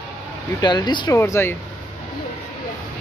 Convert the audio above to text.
Utility stores है ये।